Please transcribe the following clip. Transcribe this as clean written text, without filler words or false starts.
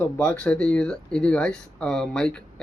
So box అయితే ఇది guys, mic.